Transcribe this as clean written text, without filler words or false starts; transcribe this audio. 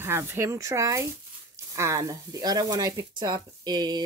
Have him try. And the other one I picked up is